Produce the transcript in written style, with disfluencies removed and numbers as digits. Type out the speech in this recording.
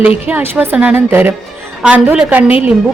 लेखी आश्वासनानंतर आंदोलकांनी लिंबू.